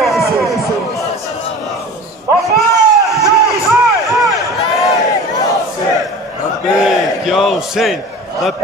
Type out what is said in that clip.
لبیک یا حسین! لبیک یا حسین!